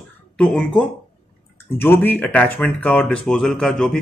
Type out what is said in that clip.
तो उनको जो भी अटैचमेंट का और डिस्पोजल का जो भी